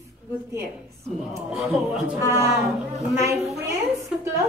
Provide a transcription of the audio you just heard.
Gutierrez. My friends, close.